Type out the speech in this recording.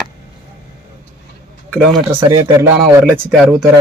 Kilometre சரியாக தெரில, ஆனால் 1,61,000.